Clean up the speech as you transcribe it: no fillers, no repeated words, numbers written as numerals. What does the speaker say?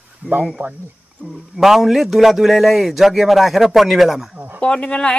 बाहुनले दुला दुलैलाई जग्गेमा राखेर पढ्ने बेलामा। पढ्ने बेला।